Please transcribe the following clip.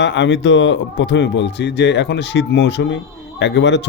আমি তো প্রথমে বলছি যে এখন শীত মৌসুমি একেবারে।